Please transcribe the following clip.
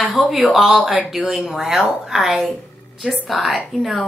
I hope you all are doing well. I just thought,